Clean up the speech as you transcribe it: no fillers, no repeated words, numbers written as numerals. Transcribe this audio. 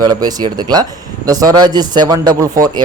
விலை பேசி எடுத்துக்கலாம். இந்த ஸ்வராஜ் 744.